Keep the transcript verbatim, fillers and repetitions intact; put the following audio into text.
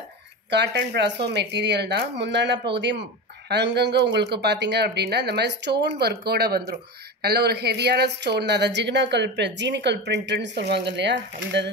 Cotton brasso material தான். முந்தான பகுதி அங்கங்கே உங்களுக்கு பார்த்தீங்க அப்படின்னா இந்த மாதிரி ஸ்டோன் ஒர்க்கோட வந்துடும். நல்ல ஒரு ஹெவியான ஸ்டோன் தான். அதாவது ஜிகுனாக்கல் ஜீனிக்கல் பிரிண்ட்டுன்னு சொல்லுவாங்க இல்லையா, அந்த.